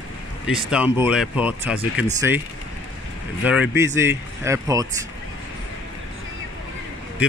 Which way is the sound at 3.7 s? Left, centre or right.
Centre.